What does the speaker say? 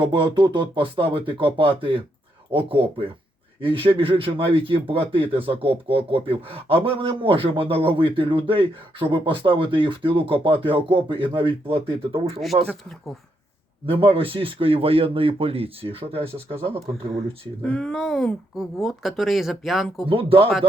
Щоб отут от поставити копати окопи. І ще, між іншим, навіть їм платити за копку окопів. А ми не можемо наловити людей, щоб поставити їх в тилу копати окопи і навіть платити. Тому що у нас Штрафников. Нема російської воєнної поліції. Що ти, Ася, сказала контрреволюційне? Ну, вот, которые за пьянку Ну да.